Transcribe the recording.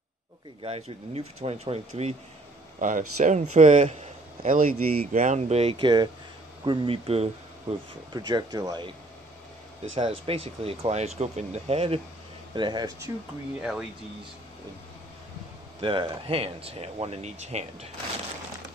Okay guys, with the new for 2023, 7-foot LED Groundbreaker Grim Reaper with projector light. This has basically a kaleidoscope in the head, and it has two green LEDs in the hands, one in each hand.